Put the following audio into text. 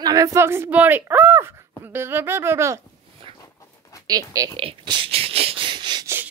I'm in Foxy's body.